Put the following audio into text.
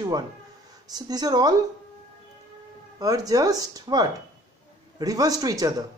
1. So these are all are just what? Reverse to each other.